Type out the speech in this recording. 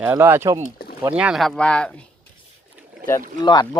ดี๋ยวรอชมผลงานครับว่า จะรอดบ่